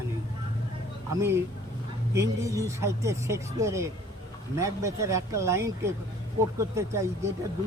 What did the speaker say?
আমি ইংরেজি সাহিত্যের শেক্সপিয়ারের ম্যাকবেথের একটা লাইনকে কোট করতে চাই, যেটা 2